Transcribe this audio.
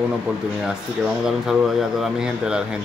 Una oportunidad. Así que vamos a dar un saludo ahí a toda mi gente de la Argentina.